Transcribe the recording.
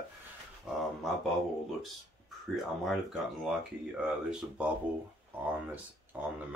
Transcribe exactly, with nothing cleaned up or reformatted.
Um, my bubble looks pretty, I might have gotten lucky. Uh, there's a bubble on this, on the